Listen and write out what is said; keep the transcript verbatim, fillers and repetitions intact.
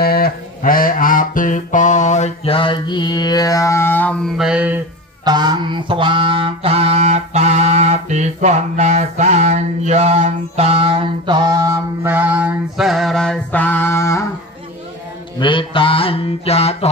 เหอภิปจเย มิตังสวากาตาติกนสัญญนตังตมังเสรสา มิตังจต